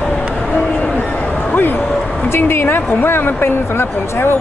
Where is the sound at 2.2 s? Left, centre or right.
Left.